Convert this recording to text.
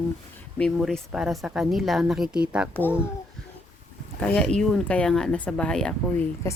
Memories para sa kanila, nakikita ko. Kaya yun, kaya nga nasa bahay ako eh. Kasi